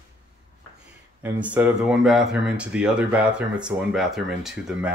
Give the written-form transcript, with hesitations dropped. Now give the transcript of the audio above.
And instead of the one bathroom into the other bathroom, it's the one bathroom into the